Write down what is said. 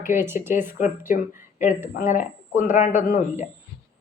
വെച്ചിട്ട് സ്ക്രിപ്റ്റും എഴുത്തും അങ്ങനെ കുന്ത്രാണ്ടൊന്നുമില്ല.